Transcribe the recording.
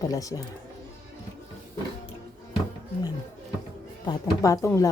Pala siya. Ayan. Patong-patong lang.